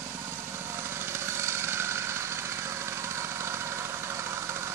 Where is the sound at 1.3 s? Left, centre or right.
Right.